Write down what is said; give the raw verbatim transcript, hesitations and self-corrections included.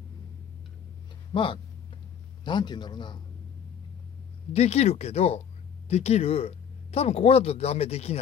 まあ、なんて言うんだろうな。できるけど、できる。多分ここだとダメ、できない。